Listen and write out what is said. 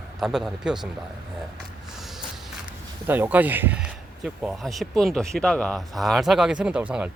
담배도 한 대 피웠습니다. 예. 일단 여기까지 찍고 한 10분 더 쉬다가 살살 가겠습니다. 울산 갈.